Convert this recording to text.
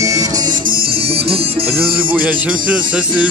Hacı bu yaşım ses.